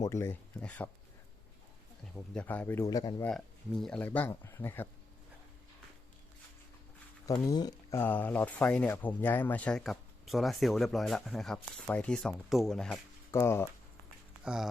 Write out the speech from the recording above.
หมดเลยนะครับ ผมจะพาไปดูแล้วกันว่ามีอะไรบ้างนะครับ ตอนนี้ หลอดไฟเนี่ยผมย้ายมาใช้กับโซลาร์เซลล์เรียบร้อยแล้วนะครับ ไฟที่ 2 ตู้นะครับ ก็